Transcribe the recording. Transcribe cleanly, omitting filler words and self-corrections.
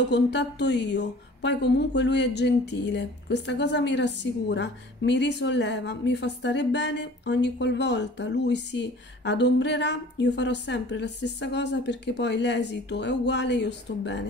Lo contatto io, poi comunque lui è gentile. Questa cosa mi rassicura, mi risolleva, mi fa stare bene. Ogni qualvolta lui si adombrerà, io farò sempre la stessa cosa perché poi l'esito è uguale, io sto bene.